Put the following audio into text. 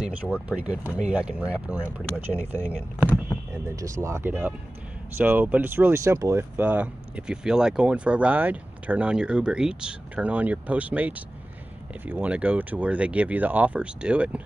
Seems to work pretty good for me. I can wrap it around pretty much anything and then just lock it up. So, but it's really simple. If you feel like going for a ride, turn on your UberEats, turn on your Postmates. If you want to go to where they give you the offers, do it.